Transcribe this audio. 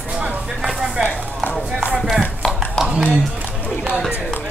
Get that run back. Get that run back.